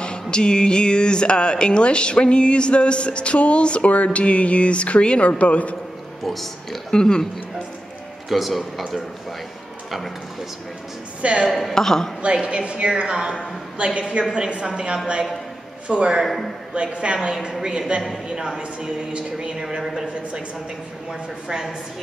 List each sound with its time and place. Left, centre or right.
0.0 s speech: left
6.2 s speech: centre
6.9 s a woman's voice: centre
8.3 s speech: centre
11.5 s a woman's voice: centre
12.4 s a woman's voice: right
17.3 s a woman's voice: centre
19.8 s speech: centre
21.1 s a woman's voice: centre